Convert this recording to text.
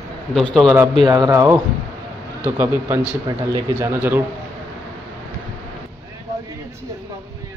दोस्तों अगर आप भी आगरा आओ तो कभी पंछी पेठा लेके जाना ज़रूर।